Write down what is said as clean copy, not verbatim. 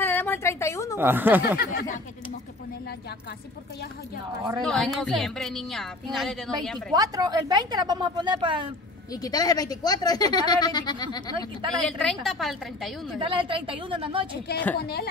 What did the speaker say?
Tenemos el 31. ¿Verdad que tenemos que ponerla ya casi? Porque ya casi. No, en noviembre, niña, finales de noviembre. 24, el 20 la vamos a poner para... Y quitarles el 24. No, y quitarles el 30 para el 31. Quitarles el 31 en la noche. Es que ponerla.